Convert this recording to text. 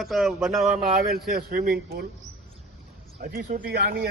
બનાવવામાં આવેલ છે સ્વિમિંગ પુલ. હજી સુધી આની